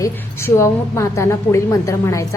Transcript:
शिवामूठ वाहताना पुढील मंत्र म्हणायचा.